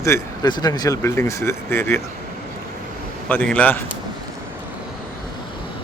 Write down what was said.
இது residential buildings. இது இந்த ஏரியா பார்த்தீங்களா?